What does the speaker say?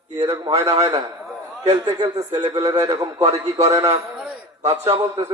কি এরকম হয় না? হয় না? খেলতে খেলতে ছেলে পেলেরা এরকম করে কি করে না? বাদশা বলতেছে।